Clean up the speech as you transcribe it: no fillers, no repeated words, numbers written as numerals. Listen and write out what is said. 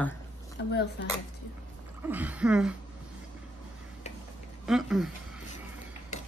I will if I have to. Mm-mm.